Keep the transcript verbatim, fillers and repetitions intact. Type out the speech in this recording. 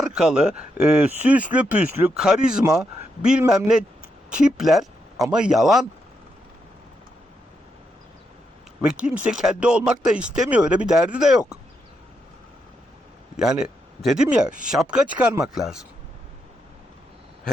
Markalı, e, süslü püslü, karizma, bilmem ne tipler ama yalan. Ve kimse kendi olmak da istemiyor. Öyle bir derdi de yok. Yani dedim ya, şapka çıkarmak lazım.